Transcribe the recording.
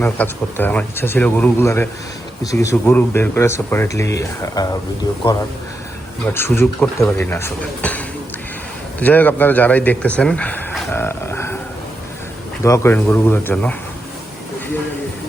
কাজ করতে হয়। আমার ইচ্ছা ছিল গরুগুলারে কিছু কিছু গরু বের করে সেপারেটলি ভিডিও করার, বাট সুযোগ করতে পারি না আসলে। তো যাই হোক, আপনারা যারাই দেখতেছেন দোয়া করেন গরুগুলোর জন্য।